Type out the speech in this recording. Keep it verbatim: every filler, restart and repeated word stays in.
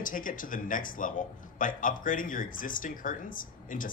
Take it to the next level by upgrading your existing curtains into